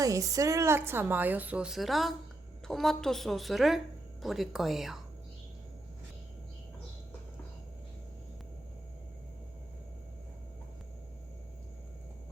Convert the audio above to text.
이 스릴라차 마요 소스랑 토마토 소스를 뿌릴 거예요.